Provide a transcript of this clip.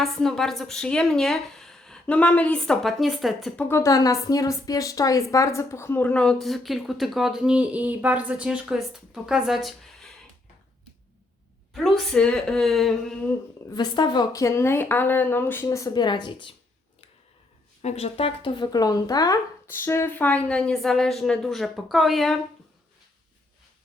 Jasno, bardzo przyjemnie. No mamy listopad, niestety. Pogoda nas nie rozpieszcza, jest bardzo pochmurno od kilku tygodni i bardzo ciężko jest pokazać plusy wystawy okiennej, ale no musimy sobie radzić. Także tak to wygląda. Trzy fajne, niezależne, duże pokoje.